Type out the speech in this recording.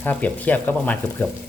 ถ้าเปรียบเทียบก็ประมาณเกือบๆ